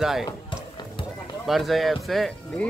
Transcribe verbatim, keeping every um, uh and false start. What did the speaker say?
Banzai F C di.